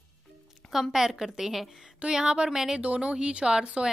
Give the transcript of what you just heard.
Compare करते हैं। तो यहाँ पर मैंने दोनों ही 400